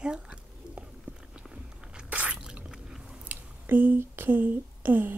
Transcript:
AKA.